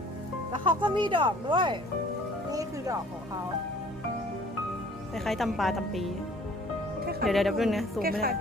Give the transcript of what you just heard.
แล้วเขาก็มีดอกด้วย นี่คือดอกของเขา คล้ายๆตำปาตำปี เดี๋ยวเดี๋ยวเดี๋ยวแป๊บนึงนะซูมไม่ได้